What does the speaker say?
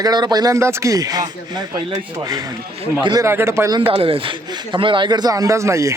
रायगडावर पहिल्यांदाच की? नाही, पहिल्याच स्वारी माझी. किल्ले रायगड पहिल्यांदा आलेले आहेत, त्यामुळे रायगडचा अंदाज नाही आहे.